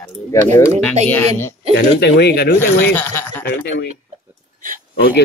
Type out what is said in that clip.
Gà nướng Tây Nguyên. Gà nướng Tây Nguyên, gà nướng Tây Nguyên, gà nướng Tây Nguyên. Ok.